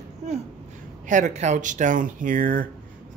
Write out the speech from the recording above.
Had a couch down here.